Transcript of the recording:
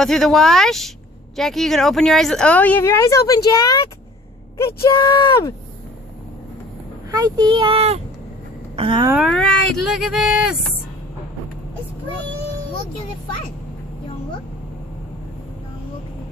Through the wash. Jack, are you gonna open your eyes? Oh, you have your eyes open, Jack. Good job. Hi, Thea. All right, look at this. It's playing. Look at the fun. You want to look? You want to look?